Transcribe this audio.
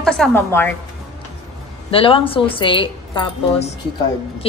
Kasama Mark. Dalawang susi, tapos key card.